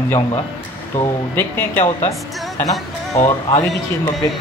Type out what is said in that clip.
जाऊंगा। तो देखते हैं क्या होता है, है ना। और आगे की चीज़ मैं अपडेट।